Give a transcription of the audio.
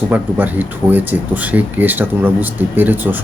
Super duper hit হয়েছে। তো সেই ক্রেজটা তোমরা বুঝতে পেরেছো।